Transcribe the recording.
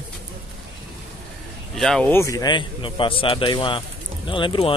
Já houve, né, no passado aí uma, não lembro o ano.